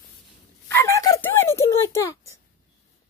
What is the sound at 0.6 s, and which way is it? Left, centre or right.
Speech, centre.